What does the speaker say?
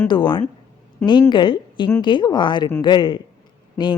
One, நீங்கள் இங்கே வாருங்கள்.